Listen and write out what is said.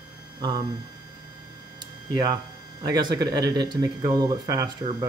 Yeah, I guess I could edit it to make it go a little bit faster, but